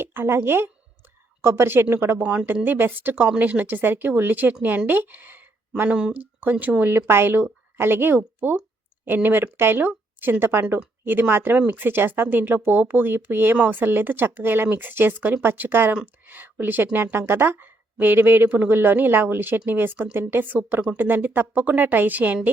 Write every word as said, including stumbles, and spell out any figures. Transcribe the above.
అలాగే కొబ్బరి చట్నీ కూడా బాగుంటుంది. బెస్ట్ కాంబినేషన్ వచ్చేసరికి ఉల్లి చట్నీ అండి. మనం కొంచెం ఉల్లిపాయలు, అలాగే ఉప్పు, ఎండుమిరపకాయలు, చింతపండు ఇది మాత్రమే మిక్సీ చేస్తాం. దీంట్లో పోపు గీపు ఏం అవసరం లేదు. చక్కగా ఇలా మిక్సీ చేసుకొని పచ్చికారం ఉల్లి చట్నీ అంటాం కదా, వేడి వేడి పునుగుల్లోని ఇలా ఉల్లి చట్నీ వేసుకొని తింటే సూపర్గా ఉంటుందండి. తప్పకుండా ట్రై చేయండి.